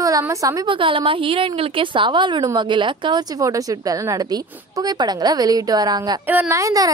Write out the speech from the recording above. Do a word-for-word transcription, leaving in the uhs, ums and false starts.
இல்லாம சமீப காலமா ஹீரோயின்களுக்கே சவால் விடும் வகையில கவர்ச்சி போட்டோ ஷூட்களை நடத்தி புகைப்படங்களை வெளியிட்டு வராங்க. இவர் நயன்தாரா.